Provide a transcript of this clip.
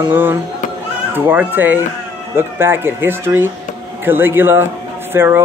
Un, Duarte, look back at history, Caligula, Pharaoh.